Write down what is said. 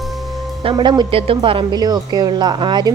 നമ്മുടെ മുറ്റത്തും പറമ്പിലും ഒക്കെയുള്ള ആരും